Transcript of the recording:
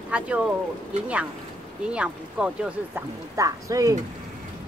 它就营养不够，就是长不大，所以。